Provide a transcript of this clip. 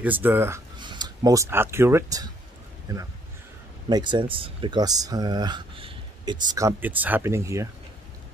Is the most accurate, makes sense because it's happening here.